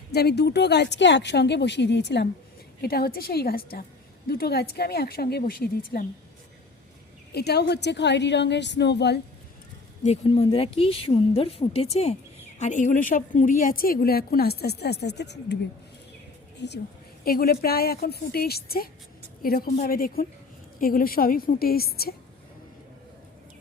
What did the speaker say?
যে আমি দুটো গাছকে একসঙ্গে বসিয়ে দিয়েছিলাম। এটা হচ্ছে সেই গাছটা, দুটো গাছকে আমি একসঙ্গে বসিয়ে দিয়েছিলাম। এটাও হচ্ছে খয়েরি রঙের স্নোবল। দেখুন বন্ধুরা কি সুন্দর ফুটেছে। আর এগুলো সব কুঁড়ি আছে, এগুলো এখন আস্তে আস্তে আস্তে আস্তে ফুটবে। এই যে এগুলো প্রায় এখন ফুটে এসছে, এরকমভাবে দেখুন এগুলো সবই ফুটে এসছে।